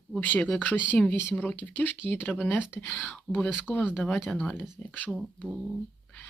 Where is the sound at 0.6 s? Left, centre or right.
Left.